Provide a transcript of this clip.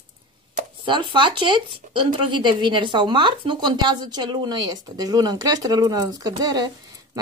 Să-l faceți într-o zi de vineri sau marți, nu contează ce lună este. Deci lună în creștere, lună în scădere.